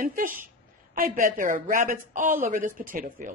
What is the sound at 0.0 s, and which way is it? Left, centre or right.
Speech, right.